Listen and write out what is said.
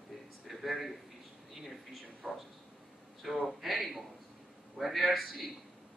It's a very inefficient process. So animals, when they are sick,